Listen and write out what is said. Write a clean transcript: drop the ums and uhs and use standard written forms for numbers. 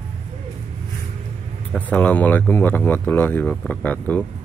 Assalamualaikum warahmatullahi wabarakatuh.